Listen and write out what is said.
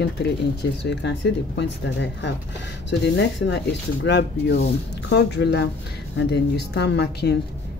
3 inches. So you can see the points that I have. So the next thing is to grab your curved ruler and then you start marking.